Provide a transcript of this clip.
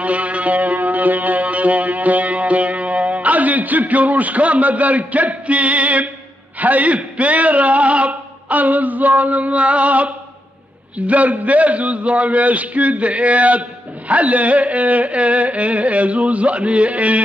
Ez ê çi rojka me derketî heyf pêre ez zalim derdê zûzanê ji ku diêt helê zûzanê.